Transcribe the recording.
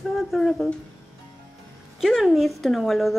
So adorable. You don't need to know a lot.